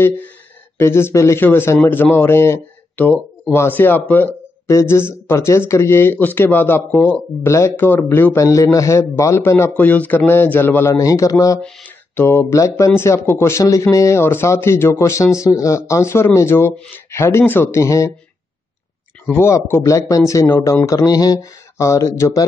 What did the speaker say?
Pages पे लिखे हुए असाइनमेंट जमा हो रहे हैं, तो वहाँ से आप पेजेस परचेज करिए। उसके बाद आपको ब्लैक और ब्लू पेन लेना है, बॉल पेन आपको यूज़ करना है, जेल वाला नहीं करना। तो ब्लैक पेन से आपको क्वेश्चन लिखने हैं और साथ ही जो क्वेश्चंस आंसर में जो हेडिंग्स होती हैं वो आपको ब्लैक पेन से नोट डाउन करनी है और जो।